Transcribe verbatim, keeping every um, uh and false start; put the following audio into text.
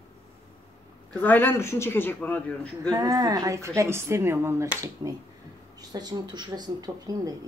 Kız eyeliner şunu çekecek bana diyorum. Şu gözün üstündeki Ha, ay ben kaşın. istemiyorum onları çekmeyi. Şu saçımın şurasını toplayayım da.